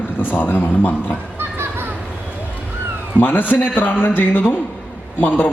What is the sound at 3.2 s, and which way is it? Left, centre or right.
Speech, left.